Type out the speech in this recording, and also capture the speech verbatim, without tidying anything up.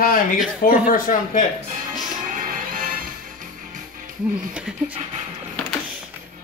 Time. He gets four first round picks.